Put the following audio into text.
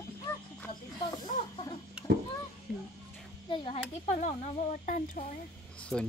Yog yuav hais tib pog laus no muab ua tag nrho.